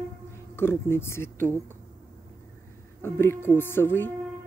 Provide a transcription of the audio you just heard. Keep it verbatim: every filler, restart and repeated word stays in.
Крупный цветок, абрикосовый.